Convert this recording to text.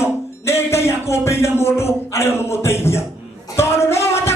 Nĩ Ngai akũmbĩire mũndũ arĩ o mũmũteithia, tondũ no ũhote.